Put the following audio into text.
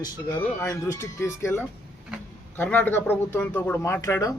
Minister గారు ఆయన దృష్టికి తీసుకెళ్ళాం. కర్ణాటక ప్రభుత్వంతో కూడా మాట్లాడాం.